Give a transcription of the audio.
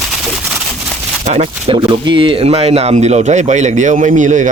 ได้ไหมลูกกี้ไม้นำที่เราใช้ไปเหล็กเดียวไม่มีเลยครับ